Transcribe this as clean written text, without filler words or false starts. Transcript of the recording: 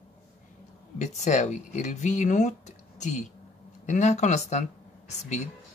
بتساوي ال V naught T، لأنها constant speed.